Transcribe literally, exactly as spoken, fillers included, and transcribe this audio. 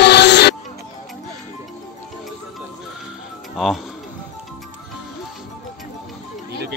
好。